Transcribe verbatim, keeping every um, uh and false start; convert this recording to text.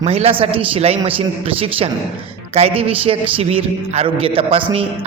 महिलासाठी शिलाई मशीन प्रशिक्षण, कायदेविषयक शिबिर, आरोग्य तपासणी.